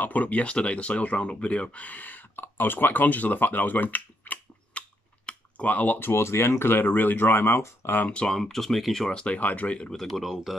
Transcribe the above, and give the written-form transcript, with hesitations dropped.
I put up yesterday, the sales roundup video. I was quite conscious of the fact that I was going quite a lot towards the end because I had a really dry mouth. So I'm just making sure I stay hydrated with a good old